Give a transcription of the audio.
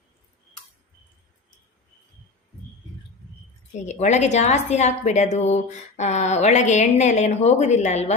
ಹೀಗೆ ಒಳಗೆ ಜಾಸ್ತಿ ಹಾಕಬೇಡಿ, ಅದು ಒಳಗೆ ಎಣ್ಣೆ ಎಲ್ಲ ಏನು ಹೋಗುದಿಲ್ಲ ಅಲ್ವಾ.